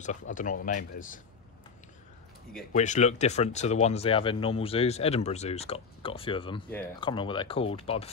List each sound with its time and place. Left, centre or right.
0.0 s speech: left
2.7 s speech: centre